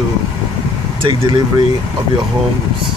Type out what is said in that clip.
Take delivery of your homes.